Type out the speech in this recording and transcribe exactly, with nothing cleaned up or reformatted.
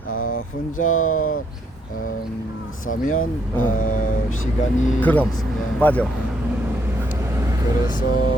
아, 혼자 음, 사면 어. 어, 시간이 그럼. 예. 맞아. 그래서.